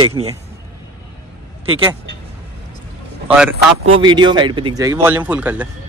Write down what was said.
देखनी है, ठीक है। और आपको वीडियो साइड पे दिख जाएगी, वॉल्यूम फुल कर ले।